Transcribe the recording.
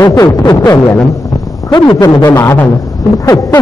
罪就赦免了吗？何必这么多麻烦呢？这不太笨。